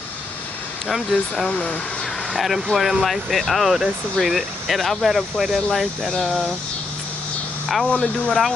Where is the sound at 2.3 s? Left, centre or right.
Centre.